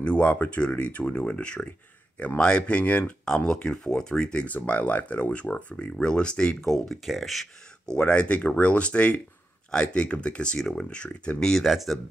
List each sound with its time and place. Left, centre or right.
0.0 s speech: left; by 7.4 s centre
8.0 s speech: left; by 12.0 s centre